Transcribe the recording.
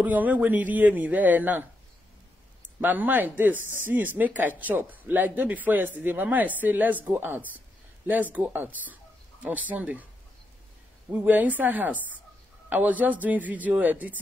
Orhiọn mwẹ wẹ ne I rhie emwi vbe ẹre na. My mind dey since make I chop. Like day before yesterday, my mind say, "Let's go out. Let's go out." On Sunday. We were inside house. I was just doing video editing.